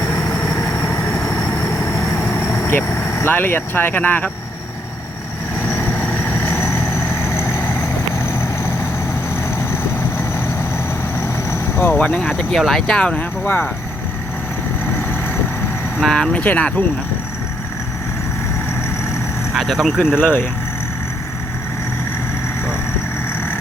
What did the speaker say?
เก็บรายละเอียดชายคณาครับ ก็วันหนึ่งอาจจะเกี่ยวหลายเจ้านะครับเพราะว่า นาไม่ใช่นาทุ่งครับ อาจจะต้องขึ้นเทรลเลอร์ ก็